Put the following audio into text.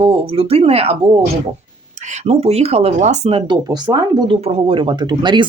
В людини, або в обох. Ну, поїхали, власне, до послань. Буду проговорювати тут на різних.